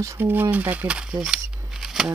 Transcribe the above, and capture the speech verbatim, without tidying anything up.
Holen. Da gibt es